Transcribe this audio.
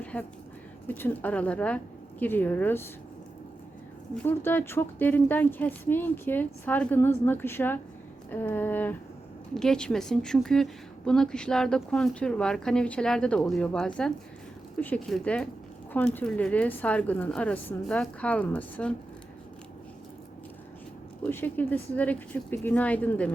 Hep bütün aralara giriyoruz. Burada çok derinden kesmeyin ki sargınız nakışa geçmesin. Çünkü bu nakışlarda kontür var. Kaneviçelerde de oluyor bazen. Bu şekilde kontürleri sargının arasında kalmasın. Bu şekilde sizlere küçük bir günaydın demek.